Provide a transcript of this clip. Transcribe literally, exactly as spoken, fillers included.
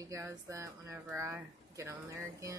You guys that whenever I get on there again.